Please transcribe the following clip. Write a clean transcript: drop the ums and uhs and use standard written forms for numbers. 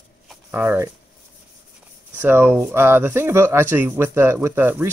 All right. So the thing about actually with the